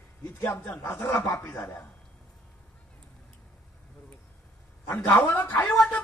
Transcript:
इतक्या आमच्या नजरा पापी झाल्या आणि गावाला काही वाटत.